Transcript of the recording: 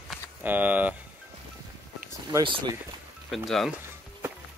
It's mostly been done.